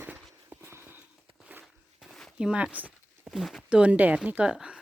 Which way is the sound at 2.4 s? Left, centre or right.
Centre.